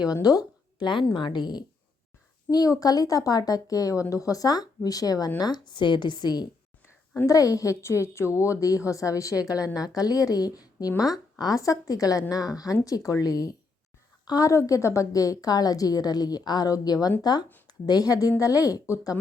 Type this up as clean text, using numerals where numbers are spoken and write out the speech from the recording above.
ಒಂದು ಪ್ಲ್ಯಾನ್ ಮಾಡಿ. ನೀವು ಕಲಿತ ಪಾಠಕ್ಕೆ ಒಂದು ಹೊಸ ವಿಷಯವನ್ನು ಸೇರಿಸಿ. ಅಂದರೆ ಹೆಚ್ಚು ಹೆಚ್ಚು ಓದಿ, ಹೊಸ ವಿಷಯಗಳನ್ನು ಕಲಿಯಿರಿ, ನಿಮ್ಮ ಆಸಕ್ತಿಗಳನ್ನು ಹಂಚಿಕೊಳ್ಳಿ. ಆರೋಗ್ಯದ ಬಗ್ಗೆ ಕಾಳಜಿ ಇರಲಿ. ಆರೋಗ್ಯವಂತ ದೇಹದಿಂದಲೇ ಉತ್ತಮ.